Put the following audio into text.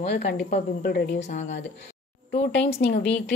போது கண்டிப்பாக pimple reduce ஆகாது. 2 டைம்ஸ் நீங்கள் வீக்லி.